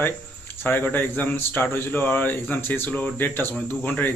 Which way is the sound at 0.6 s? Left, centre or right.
Left.